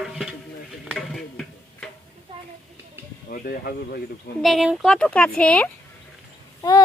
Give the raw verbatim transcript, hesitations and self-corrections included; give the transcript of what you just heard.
দেখেন কত কাছে। ও।